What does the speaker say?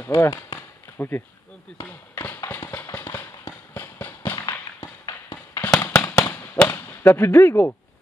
Voilà. Ok. Ok, c'est bon. Oh, t'as plus de billes, gros.